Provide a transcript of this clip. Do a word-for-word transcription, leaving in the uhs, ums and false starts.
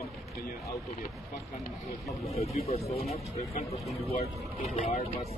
Në një automjet. Në fakt kanë dy personat kanë përfunduar të vrarë pas.